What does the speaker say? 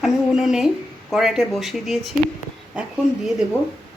আমি উনুনে কড়াইটা বসিয়ে দিয়েছি। এখন দিয়ে দেব।